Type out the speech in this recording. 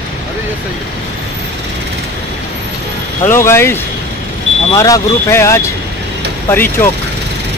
अरे ये सही है। हेलो गाइस, हमारा ग्रुप है आज परी चौक।